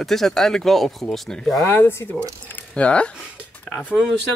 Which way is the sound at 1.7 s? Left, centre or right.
Left.